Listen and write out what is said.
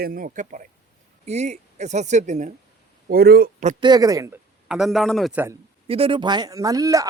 എന്നും ഒക്കെ പറയും. ഈ സസ്യത്തിന് ഒരു പ്രത്യേകതയുണ്ട്. അതെന്താണെന്ന് വെച്ചാൽ ഇതൊരു നല്ല